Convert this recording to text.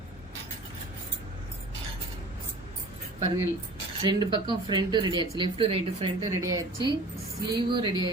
பாருங்க, ரெண்டு பக்கம் ஃப்ரண்ட்டும் ரெடி ஆயிடுச்சு. Left right ஃப்ரண்ட்டும் ready ஆயிடுச்சு, ஸ்லீவும் ரெடி.